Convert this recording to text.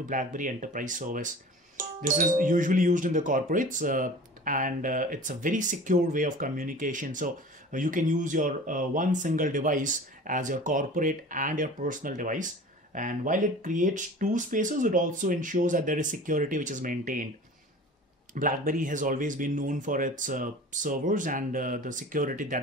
BlackBerry Enterprise Service. This is usually used in the corporates, and it's a very secure way of communication. So you can use your one single device as your corporate and your personal device. And while it creates two spaces, it also ensures that there is security which is maintained. BlackBerry has always been known for its servers and the security that